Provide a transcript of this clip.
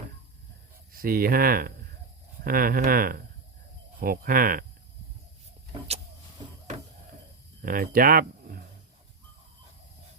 45 55 65จับ